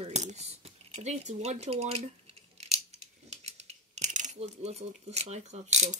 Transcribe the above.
I think it's 1-to-1. Let's let the Cyclops go.